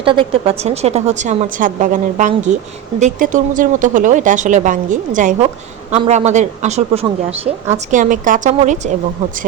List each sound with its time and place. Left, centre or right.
0.0 s a woman's voice: right